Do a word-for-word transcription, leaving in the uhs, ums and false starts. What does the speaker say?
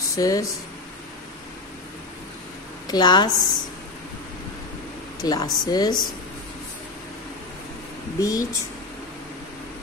Class, classes, beach.